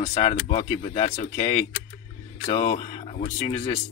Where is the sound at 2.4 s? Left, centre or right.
Left.